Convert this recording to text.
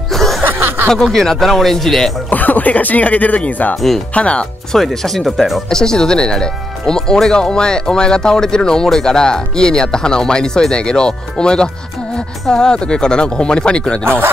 過呼吸になったな、俺んちで。俺が死にかけてる時にさ、花添えて写真撮ったやろ。写真撮ってないな、あれ。俺がお前が倒れてるのおもろいから、家にあった花お前に添えたんやけど、お前が、あーあーとか言うから、なんかほんまにパニックになって直し